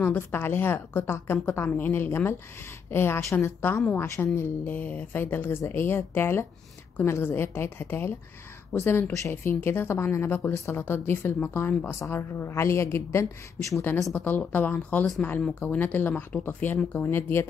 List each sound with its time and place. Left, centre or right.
0.0 s a woman's voice: left
14.1 s speech: left